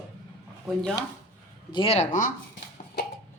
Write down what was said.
கொஞ்சம் ஜீரகம்.